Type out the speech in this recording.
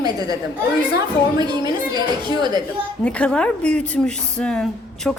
Dedim. O yüzden forma giymeniz gerekiyor dedim. Ne kadar büyütmüşsün. Çok.